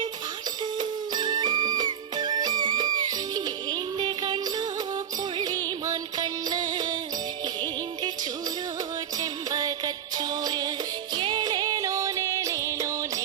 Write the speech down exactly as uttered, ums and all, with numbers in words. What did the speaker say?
പാട്ട്. എന്റെ കണ്ണോ പുള്ളിമാൻ കണ്ണ്, എന്റെ ചൂരോ ചെമ്പകച്ചൂര്, ഏനേനോ നേനേനോ.